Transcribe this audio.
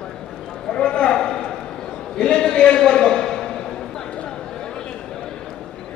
తర్వాత ఇల్లెందు నియోజకవర్గం.